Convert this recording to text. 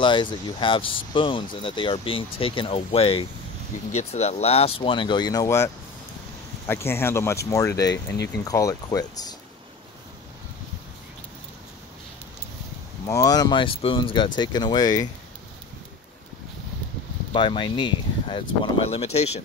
Realize that you have spoons and that they are being taken away. You can get to that last one and go, you know what? I can't handle much more today, and you can call it quits. One of my spoons got taken away by my knee. It's one of my limitations.